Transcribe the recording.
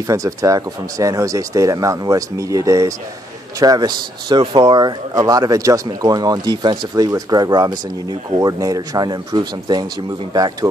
Defensive tackle from San Jose State at Mountain West Media Days. Travis, so far, a lot of adjustment going on defensively with Greg Robinson, your new coordinator, trying to improve some things. You're moving back to a